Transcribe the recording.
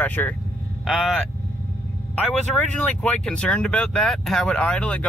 Pressure. I was originally quite concerned about that, how at idle it